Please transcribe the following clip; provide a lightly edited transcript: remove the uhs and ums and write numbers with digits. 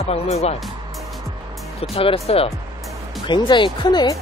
박물관 도착을 했어요. 굉장히 크네.